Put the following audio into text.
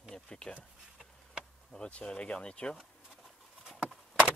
Il n'y a plus qu'à retirer la garniture.